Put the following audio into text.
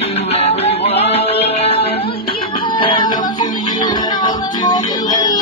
Everyone. Hello to you, hello to you.